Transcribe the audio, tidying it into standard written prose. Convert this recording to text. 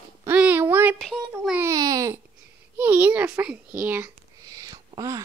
Hey, why Piglet? Yeah, he's our friend. Yeah. Wow.